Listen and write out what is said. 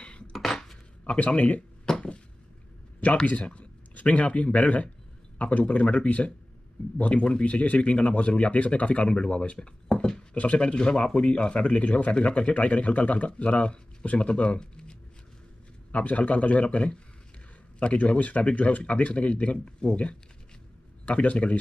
आपके सामने ये 4 पीसेस हैं, स्प्रिंग है आपकी, बैरल है, आपका जो ऊपर का जो मेटल पीस है बहुत इंपॉर्टेंट पीस है ये, इसे भी क्लीन करना बहुत ज़रूरी है। आप देख सकते हैं काफ़ी कार्बन बिल्ड हुआ हुआ है इस पर। तो सबसे पहले तो जो है वो आप कोई भी फैब्रिक लेके जो है वो फैब्रिक रब करके ट्राई करें, हल्का हल्का हल्का ज़रा उसे, मतलब आप इसे हल्का हल्का जो है रब करें ताकि जो है वो इस फैब्रिक जो है आप देख सकते हैं कि देखें वो हो गया, काफ़ी डस्ट निकल रही है।